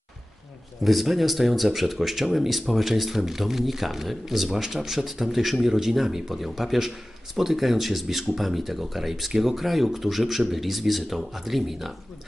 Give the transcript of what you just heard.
Wyzwania stojące przed Kościołem i społeczeństwem Dominikany, zwłaszcza przed tamtejszymi rodzinami, podjął papież, spotykając się z biskupami tego karaibskiego kraju, którzy przybyli z wizytą ad limina.